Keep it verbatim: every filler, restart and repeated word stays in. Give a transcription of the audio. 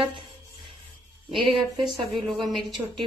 मेरे घर पे सभी लोग हैं, मेरी छोटी।